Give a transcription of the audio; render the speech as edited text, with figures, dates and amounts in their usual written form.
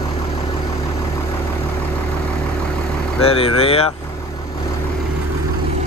Very rare.